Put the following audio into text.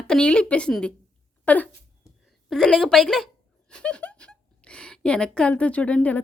అక్క నీళ్ళు ఇప్పేసింది. పద పదలేక పైకిలే. వెనకాలతో చూడండి ఎలా.